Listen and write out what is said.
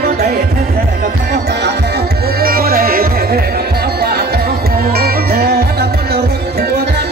บ่ได้แท้ๆก็ขอฟ้าขอฝน บ่ได้แท้ๆก็ขอฟ้าขอฝน ขอน้ำมนต์รถทัวร์